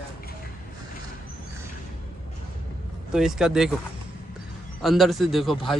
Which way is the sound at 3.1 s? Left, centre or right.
Centre.